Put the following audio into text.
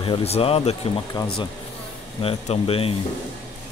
Realizada, aqui uma casa, né, também.